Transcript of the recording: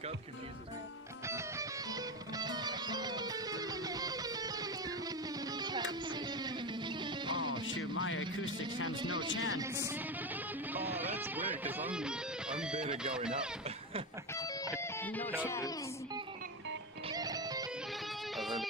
Up confuses me. Oh shoot, my acoustic stands no chance. Oh, that's weird, because I'm better going up. No chance. I've only